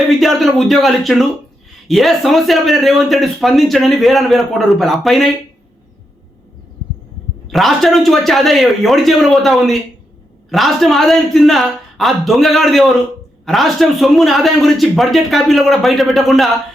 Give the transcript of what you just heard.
విద్యార్థులకు ఉద్యోగాలు ఇచ్చిండు? ఏ సమస్యలపైన రేవంత్ రెడ్డి స్పందించడని వేలాను వేల కోట్ల రూపాయలు అప్పైనాయి. రాష్ట్రం నుంచి వచ్చే ఆదాయం ఎవడి జేబులో పోతా ఉంది? రాష్ట్రం ఆదాయం తిన్న ఆ దొంగగాడిది ఎవరు? రాష్ట్రం సొమ్ముని ఆదాయం గురించి బడ్జెట్ కాపీలో కూడా బయట పెట్టకుండా.